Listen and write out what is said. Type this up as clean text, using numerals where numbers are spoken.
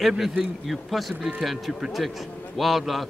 Everything you possibly can to protect wildlife.